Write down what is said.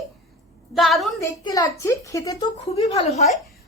দারুণ দেখতে লাগছে, খেতে তো খুবই ভালো হয়।